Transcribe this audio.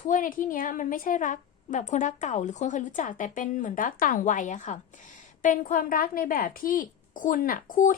ถ้วยในที่นี้มันไม่ใช่รักแบบคนรักเก่าหรือคนเคยรู้จักแต่เป็นเหมือนรักต่างวัยอะค่ะ เป็นความรักในแบบที่คุณอะคู่